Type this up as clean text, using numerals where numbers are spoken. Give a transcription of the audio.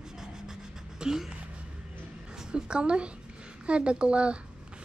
Color had the glow.